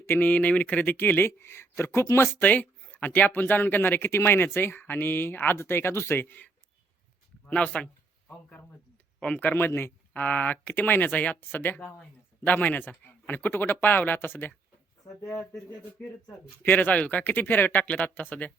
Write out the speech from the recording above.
त्यांनी नवीन खरेदी केली तर खूप मस्त आहे आणि ते आपण जाणून घेणार आहे किती महिन्याचं आहे आणि आदत आहे का दुसरं आहे. नाव सांग. ओंकार मधने. ओमकार मदने. किती महिन्याचा आहे आता सध्या? 10 महिन्याचा. 10 महिन्याचा. आणि कुठं कुठं पळावलं आता सध्या? सध्या तरी आता फिरत चालू आहे. फेरं चालू का? किती फेरं टाकलेत आता सध्या?